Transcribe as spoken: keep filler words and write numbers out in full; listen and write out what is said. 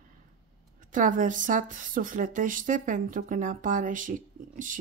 Traversat sufletește, pentru că ne apare și, și